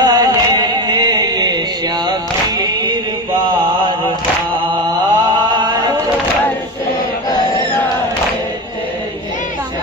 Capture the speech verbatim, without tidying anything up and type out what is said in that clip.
रहे थे ये शब्बीर बार बार।